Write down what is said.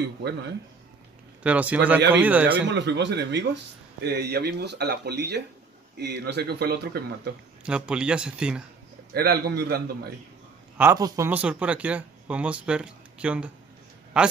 Bueno, ¿eh? Pero sí nos dan comida. Ya vimos los primeros enemigos. Ya vimos a la polilla. Y no sé qué fue el otro que me mató. La polilla asesina. Era algo muy random ahí. Ah, pues podemos subir por aquí. Podemos ver qué onda. Ah,